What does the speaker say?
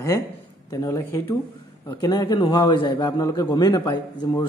আহে, তেনেহ'লে সেইটো কেনেকৈ নোহোৱা হৈ যায় বা আপোনালোকে গমেই নাপায় যে মোৰ।